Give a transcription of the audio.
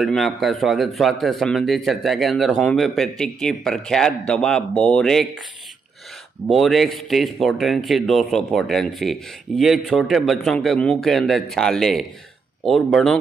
में आपका स्वागत। स्वास्थ्य संबंधी चर्चा के अंदर होम्योपैथिक की प्रख्यात दवा borax 30 potency 200 potency, ये छोटे बच्चों के मुंह के अंदर छाले और बड़ों।